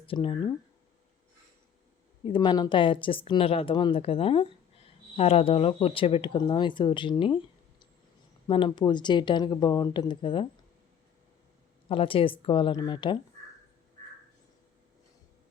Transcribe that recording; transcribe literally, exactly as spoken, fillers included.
చేస్తున్నాను. ఇది మనం తయారు చేసుకున్న రథం ఉంది కదా, ఆ రథంలో కూర్చోబెట్టుకుందాం ఈ సూర్యుడిని. మనం పూజ చేయటానికి బాగుంటుంది కదా, అలా చేసుకోవాలన్నమాట.